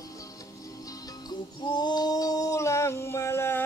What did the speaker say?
Ku pulang malam.